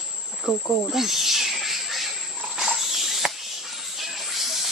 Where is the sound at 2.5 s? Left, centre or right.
Centre.